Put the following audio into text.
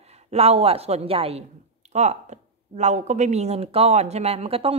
เราอะส่วนใหญ่ก็ เราก็ไม่มีเงินก้อนใช่ไหมมันก็ต้อง